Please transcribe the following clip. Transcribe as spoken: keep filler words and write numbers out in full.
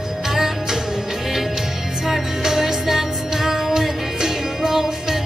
I'm doing it. It's hard to force that smile when I see your old friend.